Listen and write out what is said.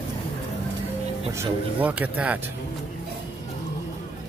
Would you look at that?